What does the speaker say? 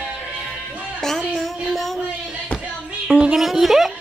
Are you going to eat it?